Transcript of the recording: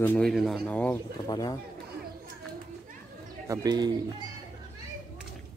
Usando ele na obra pra trabalhar. Acabei.